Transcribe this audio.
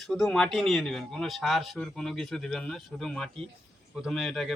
শুধু মাটি নিয়ে নেবেন, কোনো সার সুর কোনো কিছু দিবেন না, শুধু মাটি। প্রথমে এটাকে।